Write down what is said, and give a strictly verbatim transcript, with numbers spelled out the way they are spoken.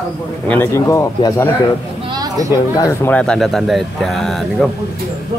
Ngene iki engko biasane iki engko wis mulai tanda-tanda edan. Engko.